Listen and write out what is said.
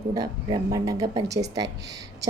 కూడా బ్రహ్మాండంగా పనిచేస్తాయి.